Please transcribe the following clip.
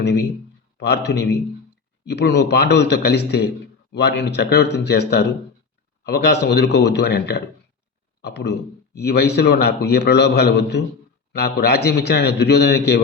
పార్థునివి. ఇప్పుడు నువ్వు పాండవులతో కలిస్తే వారు నిన్ను చక్రవర్తిని చేస్తారు, అవకాశం వదులుకోవద్దు అని అంటాడు. అప్పుడు ఈ వయసులో నాకు ఏ ప్రలోభాలు వద్దు, నాకు రాజ్యం ఇచ్చిన నేను దుర్యోధనునికే.